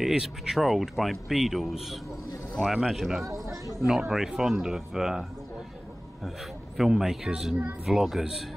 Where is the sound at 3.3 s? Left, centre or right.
Right.